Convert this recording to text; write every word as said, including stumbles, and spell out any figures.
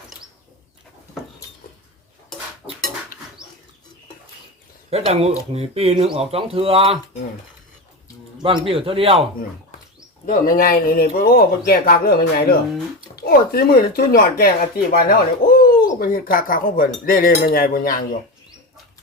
เฮ็ดแต่งูออกนี่ปีหนึงออกสองเทื่อ อืม บางปีก็เทื่อเดียว อืมเด้อแม่ใหญ่นี่นี่โอ้เพิ่นแก้กากเด้อแม่ใหญ่เด้อโอ้สีมือนี่ชุดยอดแกงอาชีพบ้านเฮานี่โอ้เพิ่นเฮ็ดคักๆของเพิ่นเด้ๆแม่ใหญ่บ่ย่างอยู่